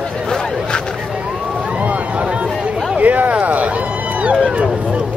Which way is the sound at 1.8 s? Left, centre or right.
Right.